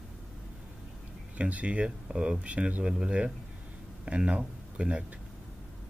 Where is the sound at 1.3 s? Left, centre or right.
Right.